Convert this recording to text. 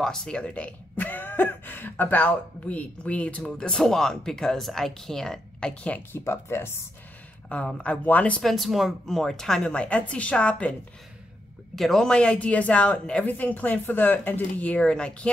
Boss the other day about we need to move this along because I can't keep up this. I want to spend some more time in my Etsy shop and get all my ideas out and everything planned for the end of the year, and I can't.